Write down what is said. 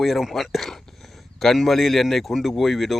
உயரமான கன்மலையில் என்னை கொண்டு போய் விடும்.